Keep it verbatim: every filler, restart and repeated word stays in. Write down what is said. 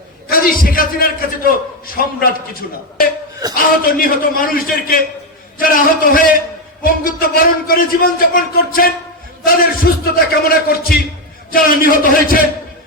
কাজী শেখ হাসিনার কাছে তো সম্রাট কিছু না। আহত নিহত মানুষদেরকে, যারা আহত হয়ে পঙ্গুত্ব বরণ করে জীবনযাপন করছেন, তাদের সুস্থতা কামনা করছি। যারা নিহত হয়েছে।